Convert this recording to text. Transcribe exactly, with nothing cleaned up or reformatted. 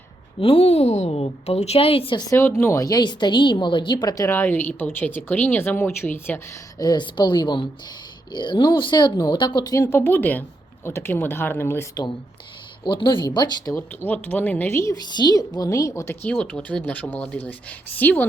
Ну, получається, все одно. Я і старі, і молоді протираю, і, получається, коріння замочується е, з поливом. Е, Ну, все одно, отак от він побуде, отаким от гарним листом. От нові, бачите, от, от вони нові, всі вони отакі, от, от видно, що молодий лист. Всі вони.